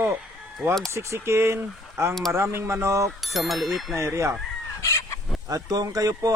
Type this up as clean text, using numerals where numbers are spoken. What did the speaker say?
Huwag siksikin ang maraming manok sa maliit na area. At kung kayo po